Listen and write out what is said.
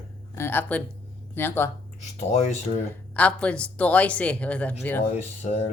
เออ Apfel หยังก่อน Streusel. Apfelstreusel ว่าซั่นพี่น้อง Streusel.